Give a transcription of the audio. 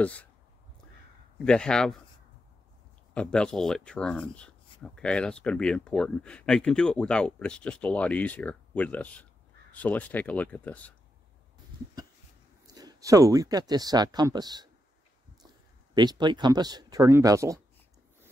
That have a bezel that turns. Okay, that's going to be important. Now you can do it without, but it's just a lot easier with this. So let's take a look at this. So we've got this compass, base plate compass, turning bezel.